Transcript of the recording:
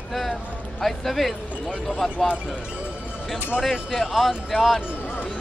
Ai să vezi Moldova toată, ce înflorește an de an.